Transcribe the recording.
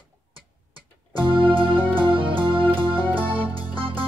(no speech)